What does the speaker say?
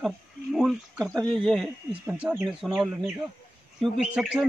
मूल कर्तव्य ये है इस पंचायत में चुनाव लड़ने का, क्योंकि सबसे।